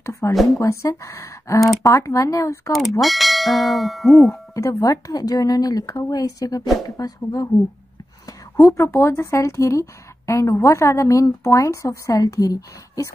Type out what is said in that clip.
The following question. Part 1 है उसका what who, इधर व्हाट जो इन्होंने लिखा हुआ है इस जगह पे आपके पास होगा who. Who propose the cell theory and what are the main points of cell theory. इस